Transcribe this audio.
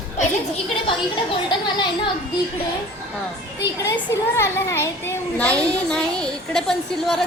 पहिले इकडे बघ, इकडे गोल्डन वाला आहे ना अगदी इकडे. ते इकडे सिल्वर वाला आहे ते उलटा. नाही नाही, इकडे पण सिल्वर.